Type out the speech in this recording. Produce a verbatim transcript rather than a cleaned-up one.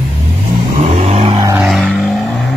(no speech)